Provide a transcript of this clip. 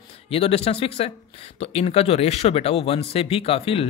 ये तो distance fix है, तो इनका जो रेशियो बेटा वो 1 से भी काफ़ी।